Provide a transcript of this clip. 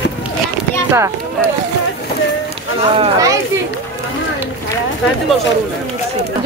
Ça. Wow.